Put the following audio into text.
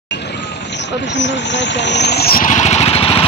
কত সুন্দর ঘোরার জায়গা।